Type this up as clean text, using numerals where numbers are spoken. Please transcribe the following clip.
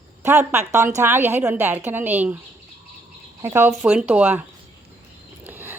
ถ้าปักตอนเช้าอย่าให้โดนแดดแค่นั้นเอง ให้เขาฟื้นตัว